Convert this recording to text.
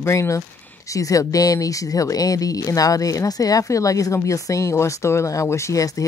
Sabrina, she's helped Danny, she's helped Andy and all that. And I said, I feel like it's going to be a scene or a storyline where she has to